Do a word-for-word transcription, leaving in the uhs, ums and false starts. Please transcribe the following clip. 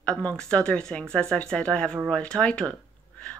Amongst other things, as I've said, I have a royal title.